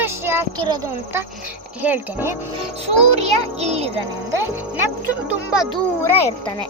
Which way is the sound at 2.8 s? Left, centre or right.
Right.